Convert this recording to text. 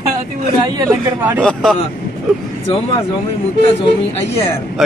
ती वो आई है लंगर पानी। हाँ। जोमा जोमी, मुत्ता जोमी, आई है।